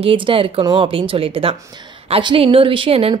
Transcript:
என்கேஜாக இருக்கணும் அப்படின்னு சொல்லிட்டு தான். ஆக்சுவலி இன்னொரு விஷயம் என்னென்னு